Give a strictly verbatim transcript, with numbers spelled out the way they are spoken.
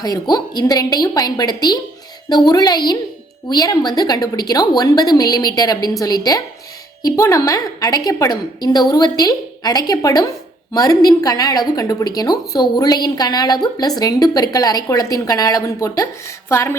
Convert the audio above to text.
இருக்கும். இந்த ரெண்டையும் பயன்படுத்தி இந்த உருளையின் உயரம் வந்து கண்டுபிடிக்கிறோம், ஒன்பது மில்லிமீட்டர் அப்படின்னு சொல்லிட்டு. இப்போ நம்ம அடைக்கப்படும் இந்த உருவத்தில் அடைக்கப்படும் மருந்தின் கன அளவு கண்டுபிடிக்கணும். ஸோ உருளையின் கன அளவு ப்ளஸ் ரெண்டு பெருக்கல் அரைக்கோளத்தின் கன அளவுன்னு போட்டு ஃபார்முலா.